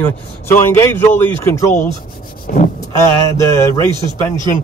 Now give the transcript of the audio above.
Anyway, so I engaged all these controls, the raised suspension.